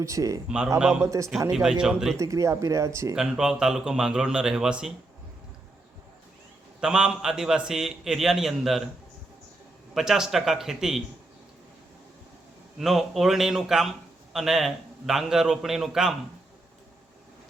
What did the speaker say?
છે. આ મારું નામ બાબતે સ્થાનિક આગેવાન કીર્તિભાઈ ચૌધરી. પ્રતિક્રિયા આપી રહ્યા છે. કંટવાવ, તાલુકો માંગરોળના રહેવાસી. તમામ આદિવાસી એરિયાની અંદર 50% ખેતીનો ઓળણીનું કામ અને ડાંગર રોપણીનું કામ.